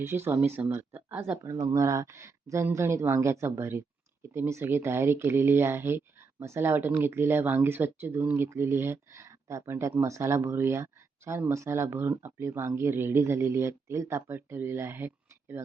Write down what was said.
श्री स्वामी समर्थ. आज आपण बघणार आहोत झणझणीत वांग्याचा भरीत. इथे मी सगळी तयारी केलेली आहे. मसाला वाटून घेतलेला आहे, वांगी स्वच्छ धुवून घेतलेली आहे. तर आपण त्यात मसाला भरूया. छान मसाला भरून आपली वांगी रेडी झालेली आहे. तेल तापत ठेवलेलं आहे. हे बघा.